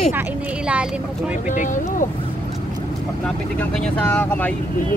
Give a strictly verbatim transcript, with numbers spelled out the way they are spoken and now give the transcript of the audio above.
Sa iniilalim mo pa. Pumipitik. Pag napitik ang kanya sa kamay,